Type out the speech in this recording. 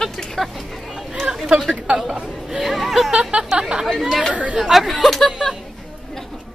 I forgot about it. I've never heard that.